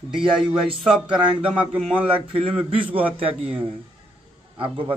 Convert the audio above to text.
DIY सब कराएं, एकदम आपके मन लायक फिल्म में 20 गो हत्या किए हैं आपको।